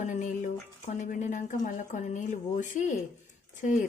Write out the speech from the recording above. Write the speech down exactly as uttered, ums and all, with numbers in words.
కొన్ని నీళ్ళు, కొన్ని పిండినాక మళ్ళీ కొన్ని నీళ్ళు పోసి చేయి.